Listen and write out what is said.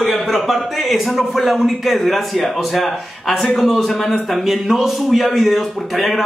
Oigan, pero aparte, esa no fue la única desgracia. O sea, hace como 2 semanas también no subía videos porque había grabado.